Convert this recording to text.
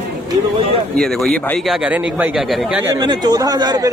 ये देखो, ये भाई क्या कह रहे हैं, निक भाई क्या कह रहे हैं, क्या कह रहे हैं? मैंने 14,000 रुपए।